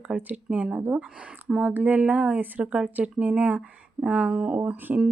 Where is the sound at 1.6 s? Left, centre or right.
Right.